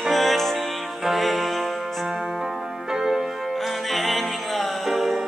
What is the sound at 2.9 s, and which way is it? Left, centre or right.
Music, centre.